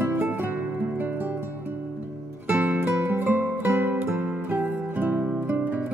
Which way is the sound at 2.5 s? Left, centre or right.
Right.